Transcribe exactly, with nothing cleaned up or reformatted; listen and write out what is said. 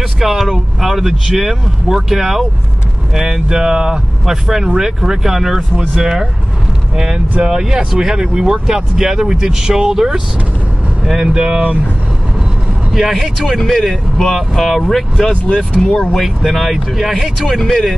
Just got out of the gym working out, and uh, my friend Rick, Rick on Earth, was there, and uh, yeah, so we had it. We worked out together. We did shoulders, and um, yeah, I hate to admit it, but uh, Rick does lift more weight than I do. Yeah, I hate to admit it.